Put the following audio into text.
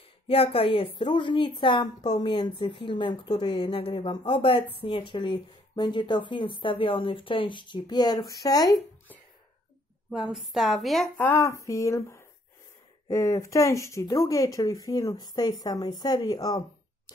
Jaka jest różnica pomiędzy filmem, który nagrywam obecnie, czyli będzie to film wstawiony w części pierwszej, Wam wstawię, a film w części drugiej, czyli film z tej samej serii o